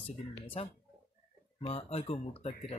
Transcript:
दिनुहुनेछ। म अर्को मुक्तकतिर।